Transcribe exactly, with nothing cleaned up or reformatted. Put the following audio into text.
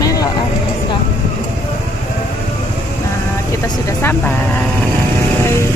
Melo Amiska. Nah, kita sudah sampai.